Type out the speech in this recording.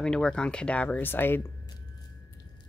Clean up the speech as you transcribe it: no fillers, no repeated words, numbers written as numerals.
Having to work on cadavers. I